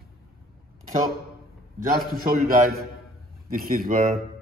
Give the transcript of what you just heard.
So just to show you guys, this is where